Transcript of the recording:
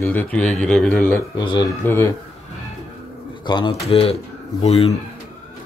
Tüye girebilirler. Özellikle de kanat ve boyun.